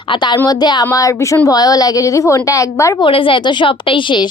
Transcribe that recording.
আর তার মধ্যে আমার ভীষণ ভয়ও লাগে, যদি ফোনটা একবার পড়ে যায় তো সবটাই শেষ।